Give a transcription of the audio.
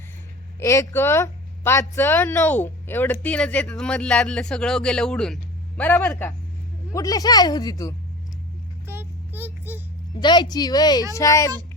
1, 5, 9 एवढं तीनच येतात, मधलं आदलं सगळं गेलं उडून. बरोबर का? कुठल्या शाळेत होती तू? जायची वय शाळेत.